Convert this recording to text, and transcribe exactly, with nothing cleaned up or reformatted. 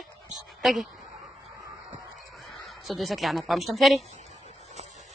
Psst, Blackie. So, das ist ein kleiner Baumstamm. Fertig.